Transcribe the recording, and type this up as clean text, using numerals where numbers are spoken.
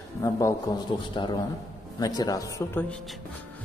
На балкон с двух сторон, на террасу, то есть.